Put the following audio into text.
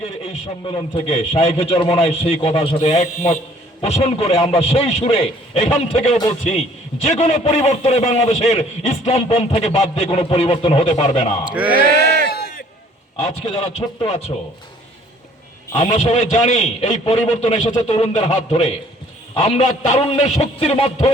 এই সম্মেলন থেকে শায়েখে চরমোনাই সেই কথার সাথে একমত পোষণ করে আমরা সেই সুরে এখান থেকেও বলছি, যে কোনো পরিবর্তনে বাংলাদেশের ইসলাম পন্থাকে বাদ দিয়ে কোনো পরিবর্তন হতে পারবে না। আজকে যারা ছোট্ট আছো, আমরা সবাই জানি এই পরিবর্তন এসেছে তরুণদের হাত ধরে। আমরা তারুণ্যের শক্তির মাধ্যমে।